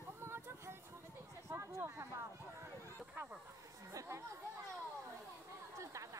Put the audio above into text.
我妈，这拍的好不好看吧？就看会儿吧。这咋打？